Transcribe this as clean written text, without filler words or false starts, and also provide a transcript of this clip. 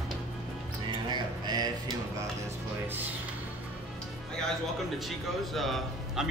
Man, I got a bad feeling about this place. Hi guys, welcome to Chico's. I'm